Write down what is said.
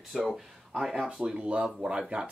So I absolutely love what I've got.